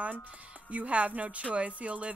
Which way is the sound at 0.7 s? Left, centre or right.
Right.